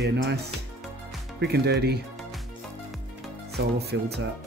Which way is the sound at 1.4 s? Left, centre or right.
Right.